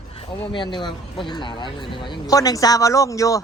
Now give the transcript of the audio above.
เอาบ่แม่นนึกว่าบ่เห็นหน้าหลายมื้อนึกว่ายังอยู่ คนหนึ่งซามาลงอยู่